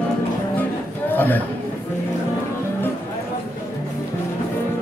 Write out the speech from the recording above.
Amen.